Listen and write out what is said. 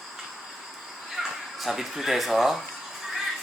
자, 미드필드에서.